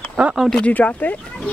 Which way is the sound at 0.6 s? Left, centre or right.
Left.